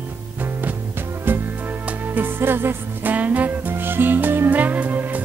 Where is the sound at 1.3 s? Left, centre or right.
Right.